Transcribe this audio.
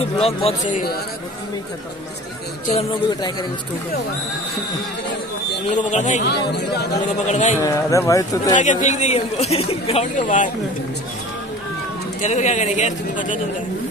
Block बहुत सही है। चलो हम लोग भी ट्राई करेंगे इसके ऊपर। हम लोग को पकड़ पाएगी? हम लोग को पकड़ पाएगी? अरे भाई तू तो आगे फेंक देगी हमको ग्राउंड के बाहर। तेरे को क्या करेगा यार, तुमको पता तो।